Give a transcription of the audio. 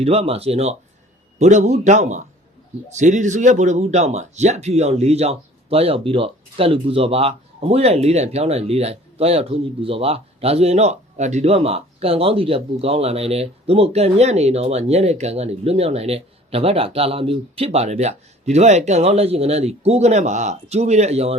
ဒီတစ်ပတ်မှာဆိုရင်တော့ဗုဒ္ဓဘူးတောက်မှာဇေဒီတဆူရဲ့ဗုဒ္ဓဘူးတောက်မှာရက်အဖြူရောင်၄ချောင်းသွားရောက်ပြီးတော့ကတ်လူပူဇော်ပါ။အမွှေးတိုင်၄တိုင်ဖျောင်းတိုင်၄တိုင်သွားရောက်ထုံးကြီးပူဇော်ပါ။ဒါဆိုရင်တော့ဒီတစ်ပတ်မှာကံကောင်းတီတဲ့ပူကောင်းလာနိုင်တယ်သို့မဟုတ်ကံညံ့နေတော့မှညံ့တဲ့ကံကနေလွတ်မြောက်နိုင်တဲ့တပတ်တာကာလမျိုးဖြစ်ပါတယ်ဗျ။ဒီတစ်ပတ်ရဲ့ကံကောင်းလက်ရှိကဏ္ဍဒီ9ကဏ္ဍပါ။အကျိုးပေးတဲ့အရောင်။